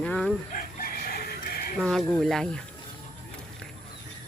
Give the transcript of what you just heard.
Ng mga gulay.